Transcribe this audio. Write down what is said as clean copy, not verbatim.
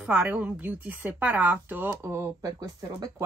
Fare un beauty separato per queste robe qua.